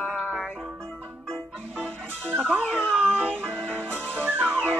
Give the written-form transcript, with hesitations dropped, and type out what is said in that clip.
Bye-bye.